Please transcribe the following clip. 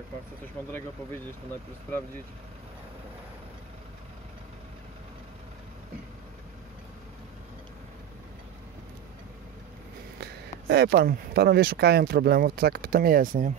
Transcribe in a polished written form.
Jak pan chce coś mądrego powiedzieć, to najpierw sprawdzić. Panowie szukają problemów, tak potem jest, nie?